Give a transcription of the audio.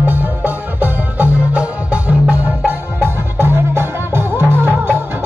(no speech)